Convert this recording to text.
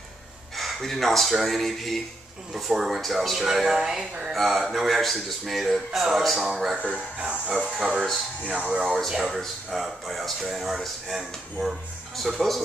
We did an Australian EP before we went to Australia. You mean, like live or? No, we actually just made a 5-song record of covers. You know, they're always covers by Australian artists, and we're supposedly.